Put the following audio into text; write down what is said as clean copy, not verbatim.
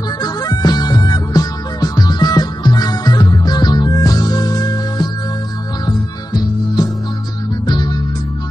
(no speech)